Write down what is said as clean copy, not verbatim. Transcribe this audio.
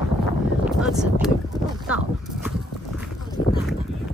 二子坪步道。